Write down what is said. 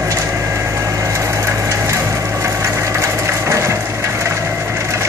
(no speech)